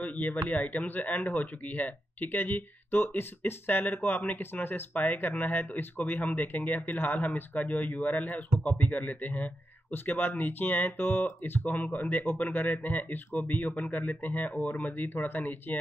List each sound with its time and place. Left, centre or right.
0.0 s speech: left